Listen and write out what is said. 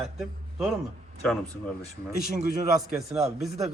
Ettim. Doğru mu? Canımsın kardeşim benim. İşin gücün rast gelsin abi. Bizi de.